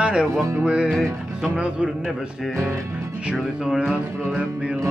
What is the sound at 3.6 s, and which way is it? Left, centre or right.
Music, centre.